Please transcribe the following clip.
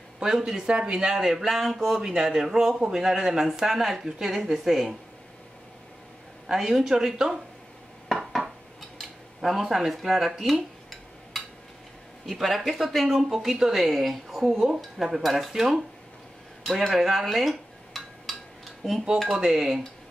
Pueden utilizar vinagre blanco, vinagre rojo, vinagre de manzana, el que ustedes deseen. Ahí un chorrito. Vamos a mezclar aquí. Y para que esto tenga un poquito de jugo, la preparación, voy a agregarle un poco de